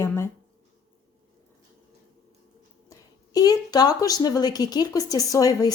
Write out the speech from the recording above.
І також невеликій кількості соєвий